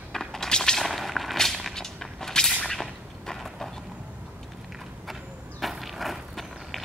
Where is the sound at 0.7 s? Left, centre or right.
Centre.